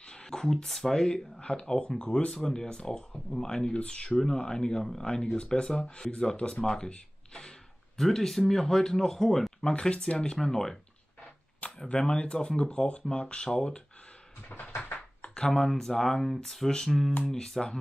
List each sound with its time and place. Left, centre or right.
0.1 s a sound: centre
0.7 s speech: centre; by 6.6 s left
6.6 s a sound: left
8.0 s speech: centre
11.9 s speech: left
14.9 s computer keyboard: left
15.3 s speech: left
15.7 s speech: centre